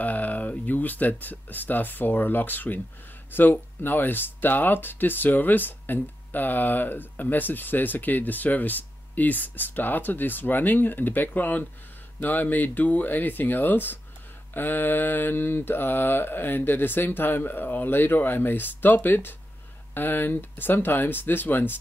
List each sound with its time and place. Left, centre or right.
0.0 s speech: left